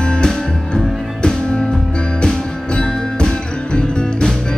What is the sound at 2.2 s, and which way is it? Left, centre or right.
Music, centre.